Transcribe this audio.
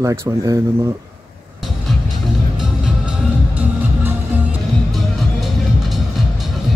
Legs went in and that.